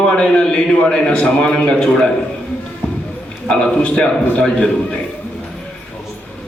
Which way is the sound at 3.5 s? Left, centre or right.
Centre.